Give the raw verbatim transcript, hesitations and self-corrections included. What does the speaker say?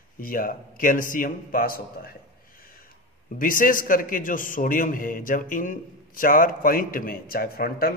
या कैल्शियम पास होता है। विशेष करके जो सोडियम है, जब इन चार पॉइंट में, चाहे फ्रंटल।